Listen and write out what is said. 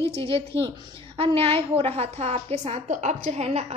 चीज़ें थी, अन्याय हो रहा था आपके साथ, तो अब जो है ना।